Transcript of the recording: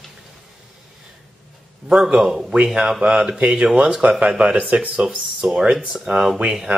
Virgo, we have the Page of Wands clarified by the Six of Swords. We